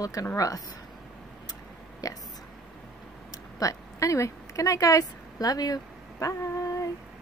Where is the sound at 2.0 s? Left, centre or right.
Left.